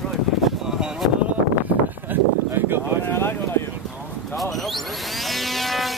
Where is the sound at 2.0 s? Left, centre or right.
Right.